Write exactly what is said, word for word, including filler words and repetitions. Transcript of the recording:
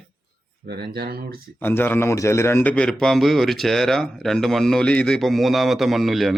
ഒരു അഞ്ചാറെണ്ണം പിടിച്ച്. അഞ്ചാറെണ്ണം പിടിച്ചു. അതിൽ രണ്ട് പെരുപ്പാമ്പ്, ഒരു ചേര, രണ്ട് മണ്ണൂലി. ഇത് ഇപ്പോൾ മൂന്നാമത്തെ മണ്ണൂലിയാണ്.